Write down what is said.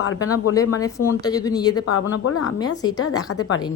পারবে না বলে, মানে ফোনটা যদি নিয়ে যেতে পারবো না বলে আমি আর সেটা দেখাতে পারিনি।